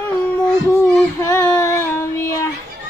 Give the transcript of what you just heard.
أمه هاوية.